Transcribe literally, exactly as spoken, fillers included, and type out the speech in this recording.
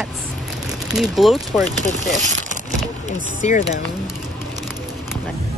You blowtorch with this and sear them.